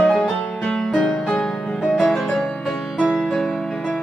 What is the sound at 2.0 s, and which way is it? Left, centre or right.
Music, centre.